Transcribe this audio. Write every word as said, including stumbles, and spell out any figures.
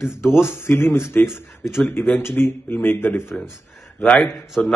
It is those silly mistakes which will eventually will make the difference, right? So now.